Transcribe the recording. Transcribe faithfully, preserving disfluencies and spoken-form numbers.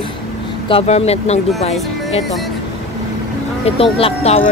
Government ng Dubai. Ito. Itong clock tower.